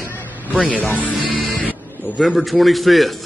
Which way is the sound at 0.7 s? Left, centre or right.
Left.